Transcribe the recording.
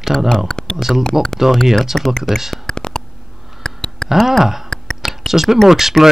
Don't know. There's a locked door here. Let's have a look at this. Ah, so it's a bit more